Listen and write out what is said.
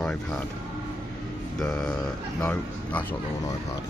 I've had. No, that's not the one I've had.